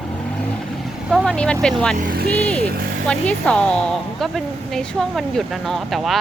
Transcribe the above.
ก็วันนี้มันเป็นวันที่ 2ก็เป็นในช่วงวันหยุดนะเนาะแต่ว่า